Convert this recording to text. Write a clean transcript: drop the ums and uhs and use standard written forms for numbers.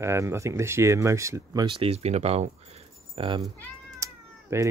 I think this year mostly has been about Bailey.